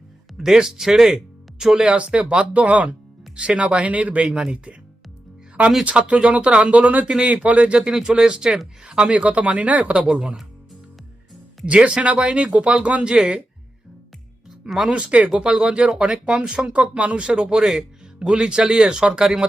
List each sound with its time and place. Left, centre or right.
0.3 s speech: centre
1.8 s speech: right
3.3 s speech: right
5.8 s speech: right
7.1 s speech: right
7.4 s speech: right
7.8 s speech: centre
9.2 s speech: right
11.6 s speech: right
14.6 s speech: right
16.7 s speech: right; by 17.8 s centre
18.2 s speech: right
19.2 s speech: centre